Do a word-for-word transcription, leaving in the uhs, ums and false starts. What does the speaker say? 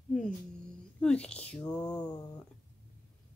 Hmm, who's cute.